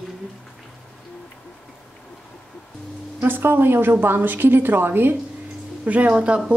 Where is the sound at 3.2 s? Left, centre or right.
Right.